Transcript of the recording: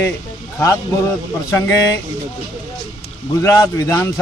ખાતમુહૂર્ત પ્રસંગે ગુજરાત વિધાનસભા.